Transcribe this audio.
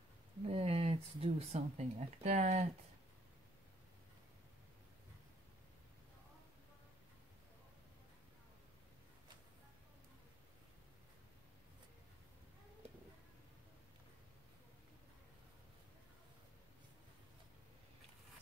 Let's do something like that.